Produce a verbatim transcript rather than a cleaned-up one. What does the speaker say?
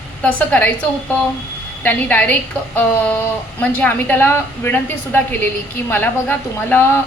तसं करायचं होतं. त्यांनी डायरेक्ट, म्हणजे आम्ही त्याला विनंतीसुद्धा केलेली की मला बघा तुम्हाला.